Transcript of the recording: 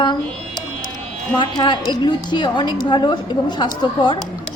মাঠা এগুলোর চেয়ে অনেক ভালো এবং স্বাস্থ্যকর।